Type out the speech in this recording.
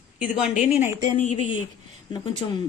ఇదిగోండి, నేనైతే ఇవి కొంచెం.